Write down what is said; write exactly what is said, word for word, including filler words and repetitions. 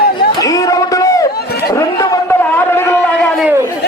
ఈ రౌండ్ లో రెండు వందల ఆరు అడుగులు లాగాలి.